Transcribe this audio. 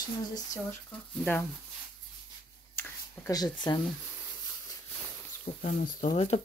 На застежках. Да. Покажи цену. Сколько она стоила. Это